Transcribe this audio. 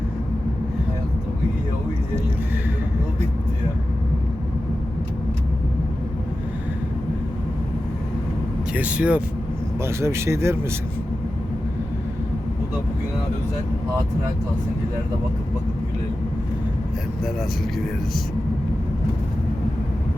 Ayakta uyuya uyuya yemin ediyorum yol bitti ya. Kesiyorum. Başka bir şey der misin? Bu da bugüne özel hatıra kalsın. İleride bakıp bakıp gülelim. Hem de nasıl güleriz.